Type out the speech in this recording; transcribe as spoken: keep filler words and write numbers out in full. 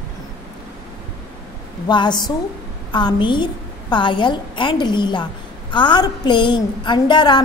Vasu, Aamir, Payal and Leela are playing under a.